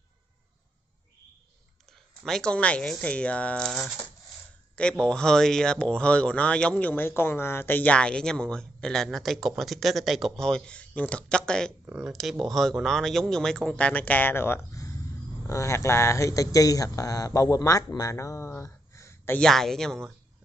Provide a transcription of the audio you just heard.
Mấy con này ấy thì cái bộ hơi của nó giống như mấy con tay dài ấy nha mọi người. Đây là nó tay cụt, nó thiết kế cái tay cụt thôi, nhưng thực chất cái bộ hơi của nó giống như mấy con Tanaka rồi ạ, hoặc là Hitachi hoặc là Powermax mà nó tay dài ấy nha mọi người.